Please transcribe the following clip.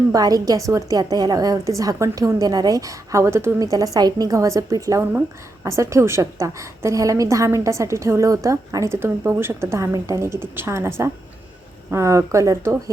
बारीक गॅसवरती आता यावरती झाकण ठेवून देणार आहे. हवं तर तुम्ही त्याला साईडनी गव्हाचं पीठ लावून मग असं ठेवू शकता. तर ह्याला मी 10 मिनटासाठी ठेवलं होतं आणि ते तुम्ही बघू शकता 10 मिनटांनी किती छान असा कलर तो.